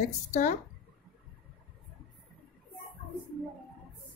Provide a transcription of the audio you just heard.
Next up.